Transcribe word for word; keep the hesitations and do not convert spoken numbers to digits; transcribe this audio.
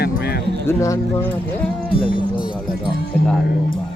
แม่น คือนานมาแท้เลยเพิ่นว่าแล้วดอกไปตายโลกบา.